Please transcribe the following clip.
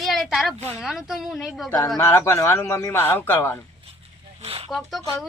યાર, તારા ભણવાનું તો હું નહીં બગડવા. મારા ભણવાનું મમ્મી, મારા શું કરવાનું? કોક તો કરવું.